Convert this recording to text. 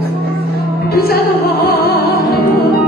Güzel olan.